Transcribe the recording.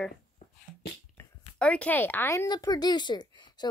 Okay, I'm the producer, so.